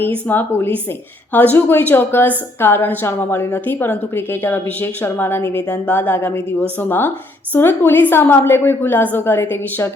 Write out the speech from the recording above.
કેસમાં પોલીસે હજુ કોઈ ચોક્કસ કારણ જાણવા મળ્યું નથી, પરંતુ ક્રિકેટર અભિષેક શર્માના નિવેદન બાદ આગામી દિવસોમાં સુરત પોલીસ આ મામલે કોઈ ખુલાસો કરે તેવી શક્યતા.